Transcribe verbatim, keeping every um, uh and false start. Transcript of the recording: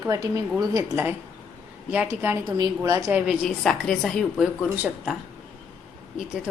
एक वाटी मी गूळ घेतला आहे. या ठिकाणी तुम्ही गुळाच्या ऐवजी साखरेचाही उपयोग करू शकता. इथे.